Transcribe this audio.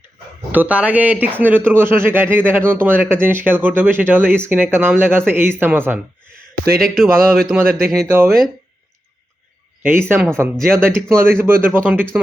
তো তার আগে টিক চিহ্নের উত্তরগুলো সরাসরি গাইড থেকে দেখার জন্য তোমাদের একটা জিনিস খেয়াল করতে হবে, সেটা হলো স্ক্রিনে একটা নাম লেখা আছে এইচ এম হাসান। তো এটা একটু ভালোভাবে তোমাদের দেখে নিতে হবে। এইচ এম হাসান যে অধ্যায় টিক চিহ্ন দেখছি বইয়ের প্রথম টিক।